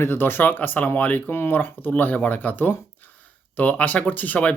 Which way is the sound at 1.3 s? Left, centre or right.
Left.